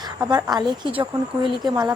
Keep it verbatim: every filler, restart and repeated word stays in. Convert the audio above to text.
আবার আলেখি যখন কুহেলিকে মালা।